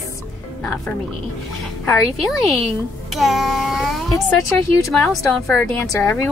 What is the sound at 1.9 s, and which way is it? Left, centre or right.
A woman's voice, centre.